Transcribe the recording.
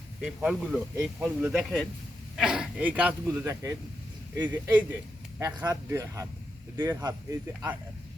এই ফলগুলো দেখেন, এই গাছগুলো দেখেন, এই যে এক হাত, দেড় হাত, দেড় হাত, এই যে।